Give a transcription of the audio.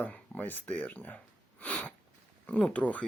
майстерня. Ну, трохи.